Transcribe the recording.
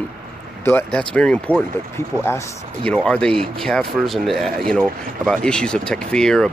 That's very important, but people ask, you know, are they kafirs, and, you know, about issues of takfir,